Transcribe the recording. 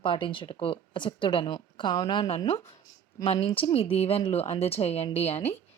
పాటించుటకు అశక్తుడను. కావున నన్ను మన్నించి మీ దీవెనలు అందచేయండి అని.